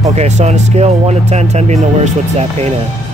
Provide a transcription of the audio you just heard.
Okay, so on a scale of 1 to 10, 10 being the worst, what's that pain at?